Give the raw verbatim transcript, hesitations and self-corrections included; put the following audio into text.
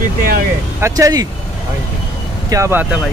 पीते हैं आगे। अच्छा जी, क्या बात है भाई।